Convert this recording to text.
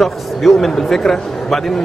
شخص بيؤمن بالفكرة وبعدين.